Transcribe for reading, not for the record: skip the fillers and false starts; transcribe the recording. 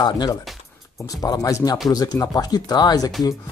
Né, galera? Vamos para mais miniaturas aqui na parte de trás, aqui.